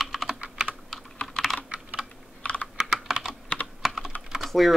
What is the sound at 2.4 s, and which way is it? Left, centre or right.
Computer keyboard, left.